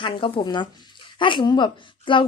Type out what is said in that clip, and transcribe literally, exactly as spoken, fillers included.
คัญครับผมนะ ถ้าสมมติแบบเรา